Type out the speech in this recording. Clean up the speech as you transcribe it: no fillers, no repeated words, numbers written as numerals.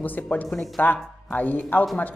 Você pode conectar aí automaticamente.